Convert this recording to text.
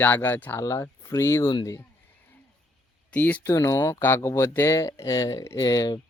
జాగా చాలా ఫ్రీగా ఉంది. తీస్తును కాకపోతే.